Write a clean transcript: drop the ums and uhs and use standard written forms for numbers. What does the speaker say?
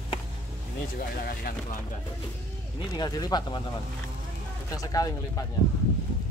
Ini juga kita kasihkan ke pelanggan. Ini tinggal dilipat teman-teman. Mudah sekali ngelipatnya.